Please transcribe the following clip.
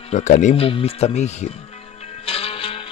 Nga kanimo mitamihid.